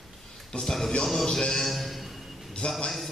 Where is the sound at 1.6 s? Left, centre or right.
Centre.